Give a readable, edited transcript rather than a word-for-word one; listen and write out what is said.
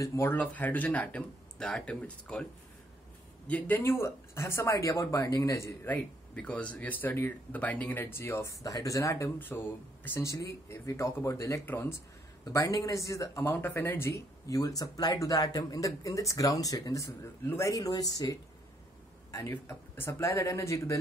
Model of hydrogen atom, the atom which is called, then you have some idea about binding energy, right? Because we have studied the binding energy of the hydrogen atom. So essentially, if we talk about the electrons, the binding energy is the amount of energy you will supply to the atom in its ground state, in this very lowest state, and you supply that energy to the